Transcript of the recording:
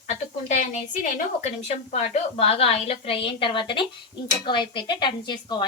అతుక్కుంటాయి అనేసి నేను ఒక నిమిషం పాటు బాగా ఆయిల్లో ఫ్రై అయిన తర్వాతనే ఇంకొక వైపు అయితే టర్న్ చేసుకోవాలి.